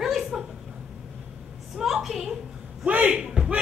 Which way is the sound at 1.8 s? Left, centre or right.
Centre.